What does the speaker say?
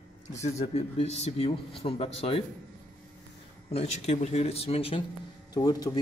This is the CPU from back side. On each cable here it's mentioned to where to be.